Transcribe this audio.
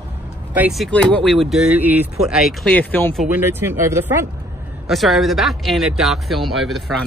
Basically what we would do is put a clear film for window tint over the front, oh, sorry, over the back, and a dark film over the front.